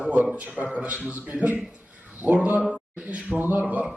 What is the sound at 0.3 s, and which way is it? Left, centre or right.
A man's voice, right.